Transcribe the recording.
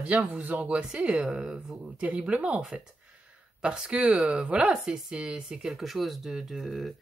Vient vous angoisser terriblement en fait. Parce que voilà, c'est quelque chose de.